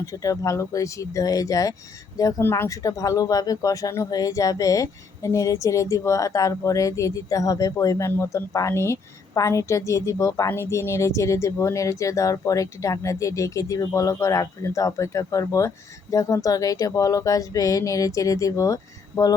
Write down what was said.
মাংসটা ভালো করে সিদ্ধ হয়ে যায়। যখন মাংসটা ভালোভাবে কষানো হয়ে যাবে, নেড়ে চেড়ে দিব। তারপরে দিয়ে দিতে হবে পরিমাণ মতন পানি। পানিটা দিয়ে দিব। পানি দিয়ে নেড়ে চেড়ে দেবো। নেড়ে চেড়ে দেওয়ার পরে একটি ঢাকনা দিয়ে ডেকে দিব। বলক হওয়ার আগ পর্যন্ত অপেক্ষা করব। যখন তরকারিটা বলক আসবে, নেড়ে চেড়ে দিব। বলক।